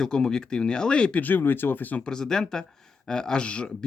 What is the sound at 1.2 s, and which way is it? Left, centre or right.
Speech, left.